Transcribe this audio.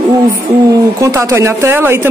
O contato aí na tela e também.